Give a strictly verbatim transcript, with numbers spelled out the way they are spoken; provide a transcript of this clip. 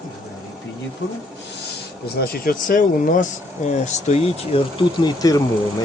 Двері підіпру. Значить, оце у нас е, стоїть ртутний термометр.